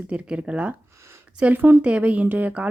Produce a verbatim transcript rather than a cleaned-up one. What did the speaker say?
யோசித்திருக்கிறீர்களா? Cellphone தேவை இன்றைய கால.